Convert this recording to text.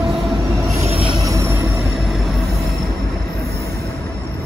(no speech)